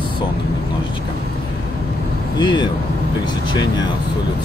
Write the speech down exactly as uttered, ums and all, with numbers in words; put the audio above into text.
Сонный немножечко. И пересечение с улицей.